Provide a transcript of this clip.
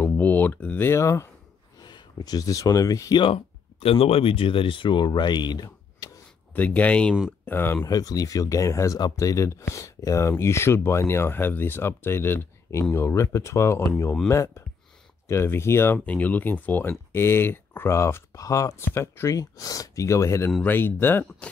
Reward there, which is this one over here. And the way we do that is through a raid. The game, hopefully if your game has updated, you should by now have this updated in your repertoire on your map. Go over here and you're looking for an aircraft parts factory. If you go ahead and raid that,